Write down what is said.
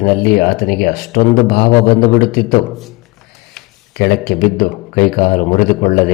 ನಲ್ಲಿ ಆತನಿಗೆ ಅಷ್ಟೊಂದು ಭಾವ ಬಂದು ಬಿಡುತ್ತಿತ್ತು. ಕೆಳಕ್ಕೆ ಬಿದ್ದು ಕೈಕಾಲು ಮುರಿದುಕೊಳ್ಳದೆ.